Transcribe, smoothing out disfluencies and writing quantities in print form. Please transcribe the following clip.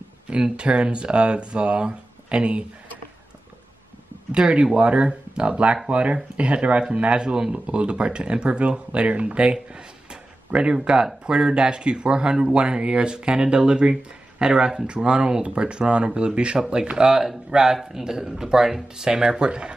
In terms of any dirty water, black water, it had arrived from Nashville and will depart to Iberville later in the day. Ready, we've got Porter-Q400, 100 years of Canada delivery. Had arrived from Toronto, will depart Toronto, Billy Bishop, like arrived and departing the same airport.